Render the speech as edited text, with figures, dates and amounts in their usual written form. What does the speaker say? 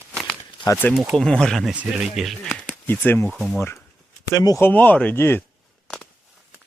А це мухомор, а не сіроїжка. І це мухомор. Це мухомори, дід.